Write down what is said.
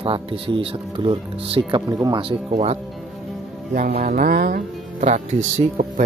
Tradisi sedulur sikep niku masih kuat, yang mana tradisi.